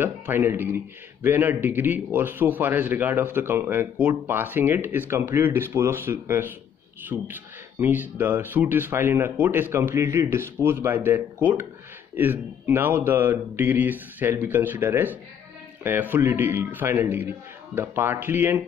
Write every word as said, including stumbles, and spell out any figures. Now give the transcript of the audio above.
The final decree. When a decree or so far as regard of the uh, court passing it is completely disposed of uh, suits, means the suit is filed in a court is completely disposed by that court, is now the decree shall be considered as uh, fully decree, final decree. The partly and